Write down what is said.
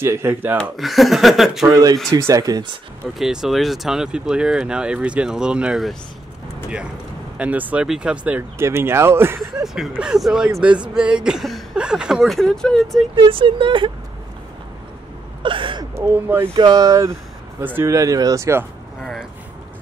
Get kicked out for like 2 seconds. Okay, so there's a ton of people here, and now Avery's getting a little nervous. Yeah. And the Slurpee cups they're giving out, they're like this big. And we're gonna try to take this in there. Oh my god. Let's do it anyway. Let's go. All right.